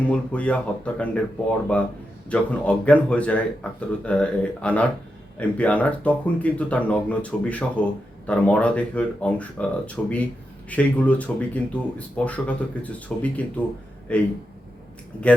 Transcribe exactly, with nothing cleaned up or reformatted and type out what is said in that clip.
শিমুল ভূঁইয়া হত্যাকাণ্ডের পর বা যখন অজ্ঞান হয়ে যায় আক্তার আনার, এমপি আনার, তখন কিন্তু তার নগ্ন ছবি সহ তার মরদেহের অংশ ছবি, সেইগুলো ছবি কিন্তু স্পর্শকাতর কিছু ছবি কিন্তু এই।